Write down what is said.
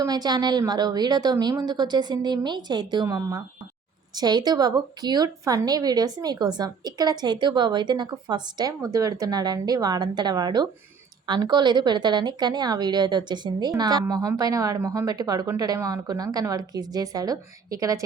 My channel. మరో వీడియోతో మీ ముందుకు వచ్చేసింది మీ చైతు మమ్మ. చైతు బాబు cute funny videos మీకోసం. ఇక్కడ చైతు బాబు అయితే నాకు ఫస్ట్ టైం ముద్దు పెడుతున్నాడండి. వాడంతట వాడు అనుకోలేదు పెడతాడని, కానీ ఆ వీడియో అయితే వచ్చేసింది. నా మొహం పైన వాడు మొహం పెట్టి పడుకుంటాడేమో అనుకున్నాం, కానీ వాడు కిస్ చేశాడు. ఇక్కడ.